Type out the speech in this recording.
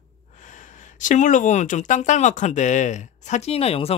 실물로 보면 좀 땅딸막한데 사진이나 영상.